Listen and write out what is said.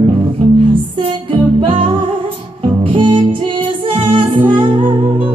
I said goodbye, kicked his ass out.